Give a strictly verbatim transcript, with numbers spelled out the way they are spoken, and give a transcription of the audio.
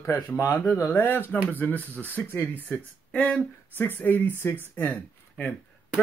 Patch monitor. The last numbers in this is a six eighty-six N, six eighty-six N. And